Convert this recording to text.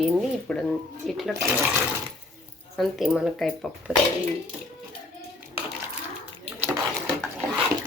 ఇప్పుడు ఇట్లా అంతే, మునక్కాయ పప్పు రెడీ.